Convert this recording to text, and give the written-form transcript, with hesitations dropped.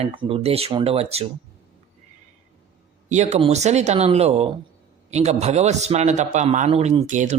ఉద్దేశం ఉండవచ్చు. ఈ యొక్క ముసలితనంలో ఇంకా భగవత్ స్మరణ తప్ప మానవుడికి ఇంకేది.